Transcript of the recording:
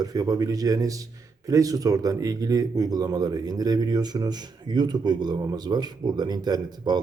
Yapabileceğiniz Play Store'dan ilgili uygulamaları indirebiliyorsunuz. YouTube uygulamamız var. Buradan interneti.